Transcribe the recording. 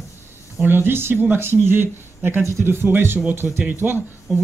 On leur dit, si vous maximisez la quantité de forêt sur votre territoire, on vous